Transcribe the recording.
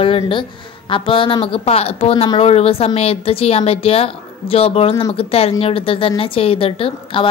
ഉണ്ട്. അപ്പോൾ നമുക്ക് ഇപ്പോൾ നമ്മൾ ഒഴിവ് സമയത്ത് ചെയ്യാൻ പറ്റിയ ജോബുകളും നമുക്ക് തിരഞ്ഞെടുത്ത് തന്നെ ചെയ്തിട്ട് അവ.